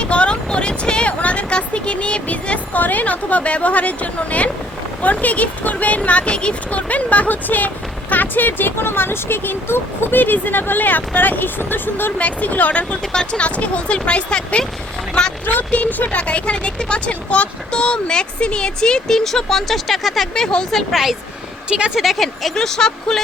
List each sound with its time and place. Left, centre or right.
0.0 s speech: centre
20.3 s speech: centre
21.7 s speech: centre
21.9 s speech: centre